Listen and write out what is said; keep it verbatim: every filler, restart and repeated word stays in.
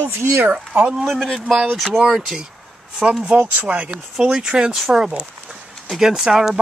Year unlimited mileage warranty from Volkswagen, fully transferable against outer